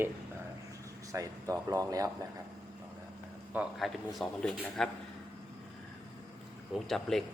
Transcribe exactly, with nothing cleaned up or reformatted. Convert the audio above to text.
ใส่ดอกรองแล้วนะครับรองแล้วนะครับก็ขายเป็นมือสองเหมือนเดิมนะครับ หูจับเหล็ก